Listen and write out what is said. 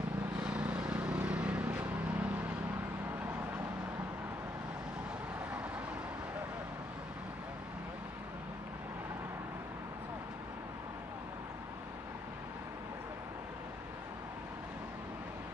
(no speech)